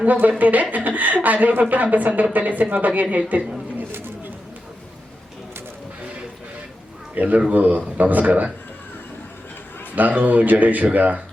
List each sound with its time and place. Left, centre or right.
0.0 s speech: right
7.2 s speech: right
9.9 s speech: right